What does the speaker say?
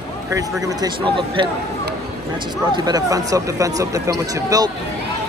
Perrysburg Invitational, The Pit. Match is brought to you by Defense Up, Defense Up, defend what you built.